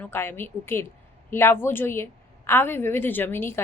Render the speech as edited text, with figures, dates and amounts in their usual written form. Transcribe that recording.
કાયમી ઉકેલ લાવવો જોઈએ. આવી વિવિધ જમીની.